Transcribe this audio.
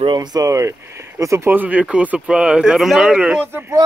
Bro, I'm sorry. It was supposed to be a cool surprise, not a murder. It's not a cool surprise.